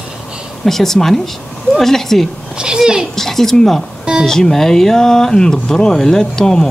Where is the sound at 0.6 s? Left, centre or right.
Centre.